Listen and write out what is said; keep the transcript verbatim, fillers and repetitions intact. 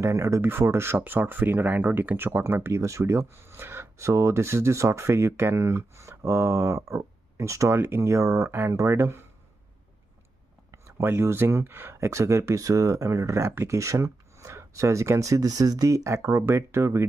Then Adobe Photoshop software in your Android. You can check out my previous video. So this is the software you can uh, install in your Android while using Exagear P C emulator application. So as you can see, this is the Acrobat Reader.